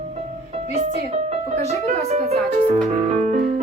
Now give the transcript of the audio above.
Крісті, покажи, будь ласка, зачіску мені.